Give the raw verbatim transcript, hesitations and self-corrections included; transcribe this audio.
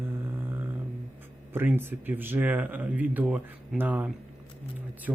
В принципі, вже відео на цьому.